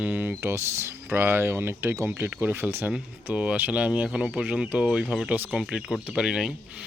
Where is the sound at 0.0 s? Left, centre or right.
Right.